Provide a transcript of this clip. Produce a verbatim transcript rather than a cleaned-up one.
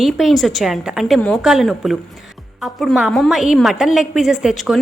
నీ పెయిన్స్ వచ్చాయంట, అంటే మోకాళ్ళ నొప్పులు. అప్పుడు మా అమ్మమ్మ ఈ mutton leg pieces తెచ్చుకొని.